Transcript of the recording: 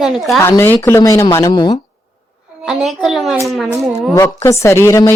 కనుక అనేకులమైన మనము అనేకులమైన మనము ఒక్క శరీరమై.